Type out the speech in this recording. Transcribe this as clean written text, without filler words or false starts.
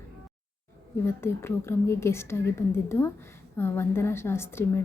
ಇವತ್ತು ಈ ಪ್ರೋಗ್ರಾಮ್ಗೆ ಗೆಸ್ಟಾಗಿ ಬಂದಿದ್ದು ವಂದನಾ ಶಾಸ್ತ್ರಿ ಮೇಡಮ್.